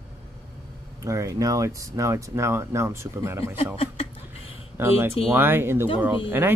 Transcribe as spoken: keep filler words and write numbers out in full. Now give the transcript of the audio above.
All right, now it's, now it's, now, now I'm super mad at myself. Now I'm like, why in the world? And I